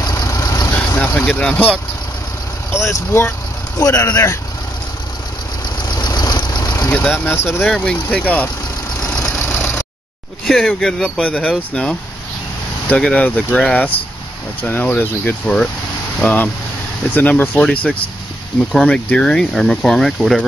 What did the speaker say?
Now if I can get it unhooked, all this wood out of there. We get that mess out of there and we can take off. Okay, we got it up by the house now. Dug it out of the grass, which I know it isn't good for it. It's a number 46 McCormick Deering, or McCormick, whatever.